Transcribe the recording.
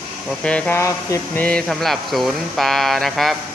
โอเคครับ คลิปนี้สำหรับศูนย์ปลานะครับ